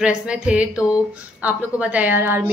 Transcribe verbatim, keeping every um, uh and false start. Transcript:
Dress में थे। तो आप लोग को पता है यार, आर्मी।